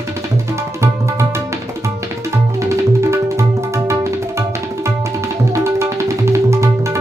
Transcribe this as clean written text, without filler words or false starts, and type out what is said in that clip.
(no speech)